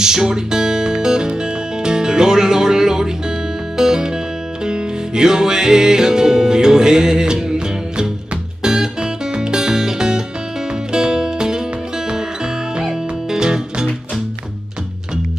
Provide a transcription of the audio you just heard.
Shorty, Lordy, Lordy, Lordy, you're way up over your head.